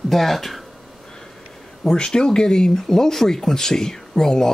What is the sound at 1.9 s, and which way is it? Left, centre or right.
Speech, left.